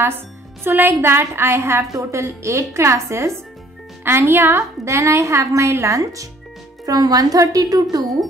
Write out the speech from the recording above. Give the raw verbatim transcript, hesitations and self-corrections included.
So like that I have total eight classes. And yeah, then I have my lunch from one thirty to two.